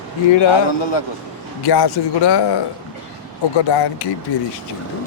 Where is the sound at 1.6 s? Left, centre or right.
Left.